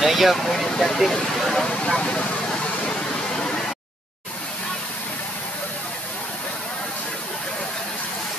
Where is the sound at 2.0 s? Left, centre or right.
Left.